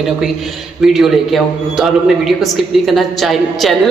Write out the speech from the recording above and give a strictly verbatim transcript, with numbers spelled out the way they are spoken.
ना कोई वीडियो लेके आऊँ। तो आप लोग ने वीडियो को स्किप नहीं करना, चैनल।